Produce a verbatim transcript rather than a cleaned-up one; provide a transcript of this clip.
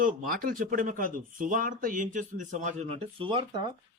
మాటలు చెప్పడమే కాదు, సువార్త ఏం చేస్తుంది సమాజంలో అంటే సువార్త.